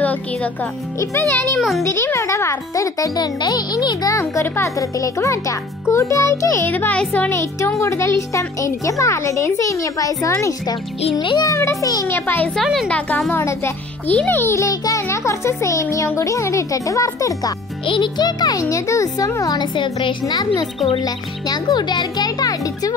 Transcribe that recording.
നോക്കിയതൊക്കെ. ഇപ്പൊ ഞാൻ ഈ മുന്തിരിയും ഇവിടെ വറുത്തെടുത്തിട്ടുണ്ട്. ഇനി ഇത് നമുക്കൊരു പാത്രത്തിലേക്ക് മാറ്റാം. കൂട്ടുകാർക്ക് ഏത് പായസമാണ് ഏറ്റവും കൂടുതൽ ഇഷ്ടം? എനിക്ക് പാലടയും സേമിയ പായസമാണ് ഇഷ്ടം. ഇന്ന് ഞാൻ ഇവിടെ സേമിയ പായസമാണ് ഉണ്ടാക്കാൻ പോണത്. ഈ നെയ്യിലേക്ക് തന്നെ കുറച്ച് സേമിയയും കൂടി അങ്ങോട്ട് ഇട്ടിട്ട് വറുത്തെടുക്കാം. എനിക്ക് കഴിഞ്ഞ ദിവസം ഓണ സെലിബ്രേഷൻ ആയിരുന്നു സ്കൂളില്. ഞാൻ കൂട്ടുകാർക്കായിട്ട് അടിച്ചു.